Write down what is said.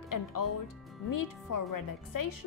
And old meet for relaxation.